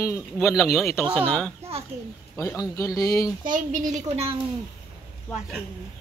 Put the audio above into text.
Buwan lang yun, 8,000 na. Oo, sa akin. Ay, ang galing. Siya yung binili ko ng washing.